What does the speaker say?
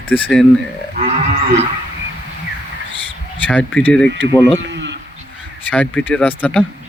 দেখতেছেন 60 ফিটের একটি প্লট, 60 ফিটের রাস্তাটা।